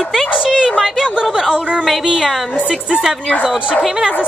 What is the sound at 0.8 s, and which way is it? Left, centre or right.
A woman's voice, centre.